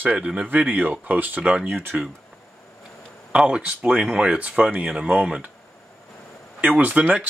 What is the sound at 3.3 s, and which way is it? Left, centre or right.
Speech, centre.